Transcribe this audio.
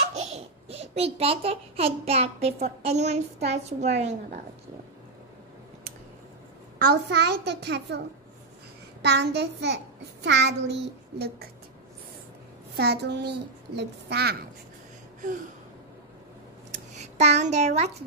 We'd better head back before anyone starts worrying about you. Outside the castle, Bounder suddenly looked sad. Bounder, what's